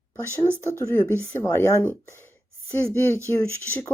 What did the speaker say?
Başınızda duruyor birisi var. Yani siz 1, 2, 3 kişi.